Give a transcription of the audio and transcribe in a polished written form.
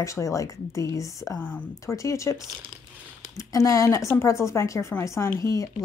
Actually like these tortilla chips. And then some pretzels back here for my son. He